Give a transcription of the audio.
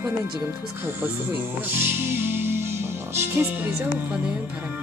우퍼는 지금 토스카 우퍼 쓰고 있고요. 킨스필이죠. 우퍼는 바람.